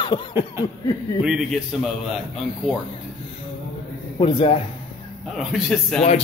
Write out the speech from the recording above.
We need to get some of that Uncork'd. What is that? I don't know. It just sounded.